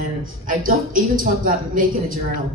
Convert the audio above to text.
And I don't even talk about making a journal.